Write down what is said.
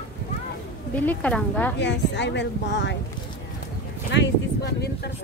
Bili ka lang ga? Yes, I will buy. Nice, this one winter.